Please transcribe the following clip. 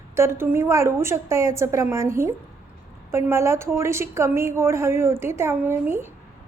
तर तुम्ही वाढवू शकता याचं प्रमाणही, पण मला थोडीशी कमी गोड हवी होती, त्यामुळे मी.